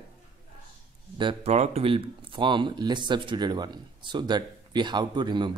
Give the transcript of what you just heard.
The product will form less substituted one. So that we have to remember.